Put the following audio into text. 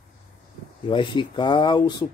E vai ficar o